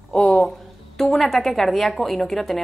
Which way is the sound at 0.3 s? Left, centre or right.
Centre.